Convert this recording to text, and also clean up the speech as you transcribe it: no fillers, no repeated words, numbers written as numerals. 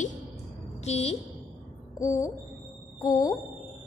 Ki, Ku, Ku.